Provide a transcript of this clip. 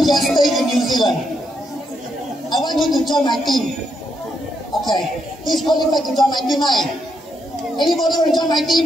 Can stay in New Zealand. I want you to join my team. Okay. He's qualified to join my team, right? Anybody want to join my team?